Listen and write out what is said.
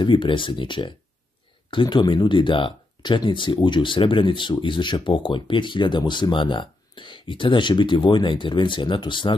Vi, predsjedniče. Clinton mi nudi da četnici uđu u Srebrenicu i izvrše pokolj 5000 muslimana i tada će biti vojna intervencija NATO snaga.